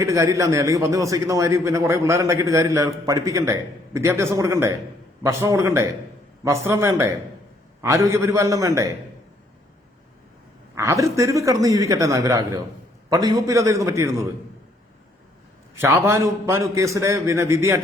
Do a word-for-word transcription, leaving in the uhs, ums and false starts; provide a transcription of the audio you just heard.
കാര്യമില്ല, അല്ലെങ്കിൽ പന്നി വസിക്കുന്ന മാതിരി പിന്നെ കുറെ പിള്ളേരുണ്ടാക്കിയിട്ട് കാര്യമില്ല. പഠിപ്പിക്കണ്ടേ, വിദ്യാഭ്യാസം കൊടുക്കണ്ടേ, ഭക്ഷണം കൊടുക്കണ്ടേ, വസ്ത്രം വേണ്ടേ, ആരോഗ്യ പരിപാലനം വേണ്ടേ? അവർ തെരുവിൽ കടന്ന് ജീവിക്കട്ടെ എന്നാ ഇവരാഗ്രഹം. പണ്ട് യു പിയിൽ അതായിരുന്നു പറ്റിയിരുന്നത്. ഷാബാനു ബാനു കേസിലെ പിന്നെ വിധി.